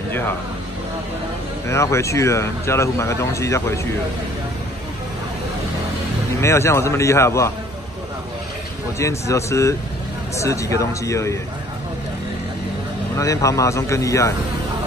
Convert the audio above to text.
就好。等下回去了，家乐福买个东西再回去了。你没有像我这么厉害，好不好？我今天只有吃几个东西而已。我那天跑马拉松更厉害。